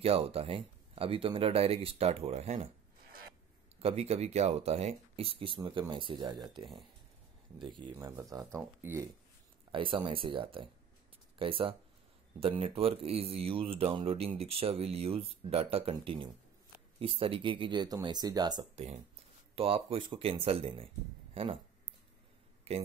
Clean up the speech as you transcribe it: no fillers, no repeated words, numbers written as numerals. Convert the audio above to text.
क्या होता है, अभी तो मेरा डायरेक्ट स्टार्ट हो रहा है ना, कभी कभी क्या होता है इस किस्म के मैसेज आ जाते हैं। देखिए मैं बताता हूँ, ये ऐसा मैसेज आता है, कैसा, the network is use downloading Diksha will use data continue, इस तरीके के जो है तो मैसेज आ सकते हैं। तो आपको इसको कैंसिल देना है, है ना।